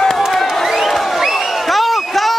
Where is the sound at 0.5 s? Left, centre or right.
Centre.